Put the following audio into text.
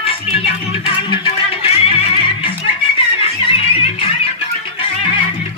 வாத்தியமும் தானும் முழங்க.